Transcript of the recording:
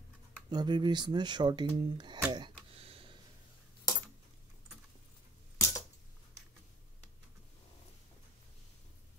अभी भी इसमें शॉर्टिंग है।